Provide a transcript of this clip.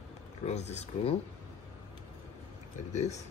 Close the screw like this.